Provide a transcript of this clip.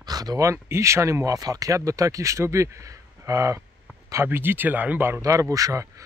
Худованд ишани муваффақият бита, ки чтобы победитель ҳамин бародар боша.